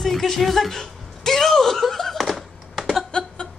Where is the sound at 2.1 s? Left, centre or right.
Centre.